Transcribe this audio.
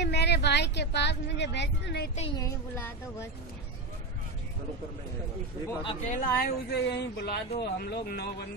मेरे भाई के पास मुझे भेज दो, नहीं तो यहीं बुला दो बस। वो अकेला है, उसे यहीं बुला दो, हम लोग 9 बंदे।